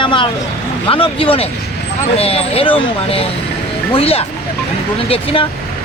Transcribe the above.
আমার মানব জীবনে মানে এরকম মানে মহিলা আমি কোনোদিন দেখছি না।